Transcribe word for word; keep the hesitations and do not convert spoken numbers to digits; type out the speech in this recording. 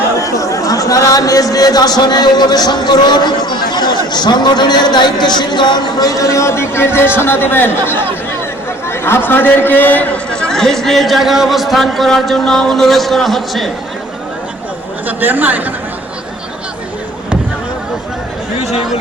আপনারা নিজ নিজ আসনে উপবেশন করুন। সংগঠনের দায়িত্বশীলগণ প্রয়োজনীয় দিক নির্দেশনা দেবেন। আপনাদেরকে নিজ নিজ জায়গায় অবস্থান করার জন্য অনুরোধ করা হচ্ছে। আচ্ছা, দেন না এখানে।